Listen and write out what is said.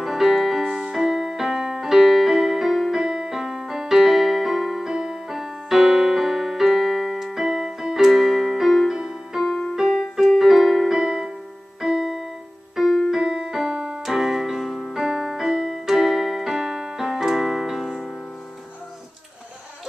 (no speech)